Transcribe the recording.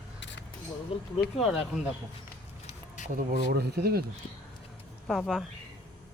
গতকাল তুলেছো আর এখন দেখো কত বড় বড় হয়েছে, দেখেছো? বাবা।